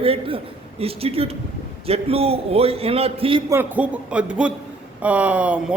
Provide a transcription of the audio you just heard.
Institute જેટલું હોય એનાથી પણ ખૂબ અદ્ભુત.